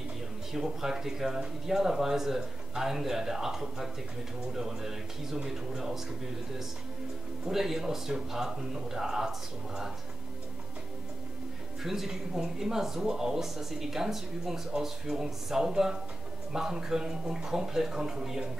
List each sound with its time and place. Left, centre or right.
0.5 s speech: centre
7.4 s speech: centre
11.8 s speech: centre